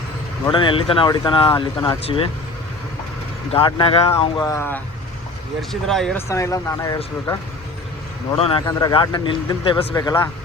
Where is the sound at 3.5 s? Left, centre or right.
Centre.